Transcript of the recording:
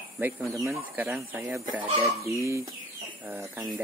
Baik teman-teman, sekarang saya berada di kandang.